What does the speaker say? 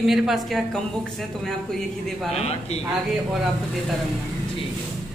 मेरे पास क्या कम बुक्स हैं तो मैं आपको एक ही दे पा रहा हूँ, आगे और आपको देता रहूँगा। ठीक है।